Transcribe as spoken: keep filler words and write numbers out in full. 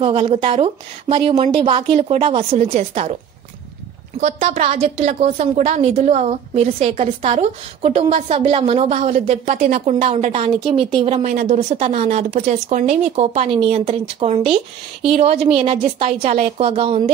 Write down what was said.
చేసుకోగలుగుతారు మరియు మొండి బాకీలు కూడా వసూలు చేస్తారు. కొత్త ప్రాజెక్టుల కోసం కూడా నిధులు మీరు సేకరిస్తారు. కుటుంబ సభ్యుల మనోభావాలు దెబ్బతినకుండా ఉండటానికి మీ తీవ్రమైన దురుసుతనాన్ని అదుపు చేసుకోండి. మీ కోపాన్ని నియంత్రించుకోండి. ఈ రోజు మీ ఎనర్జీ స్థాయి చాలా ఎక్కువగా ఉంది.